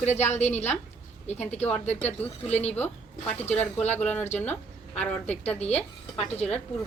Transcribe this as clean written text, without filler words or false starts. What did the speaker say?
করে জাল দিয়ে নিলাম। এখান থেকে অর্ধেকটা দুধ তুলে নিব পাটিজোড়ার গোলা গোলানোর জন্য, আর অর্ধেকটা দিয়ে পাটিজোড়ার পুর।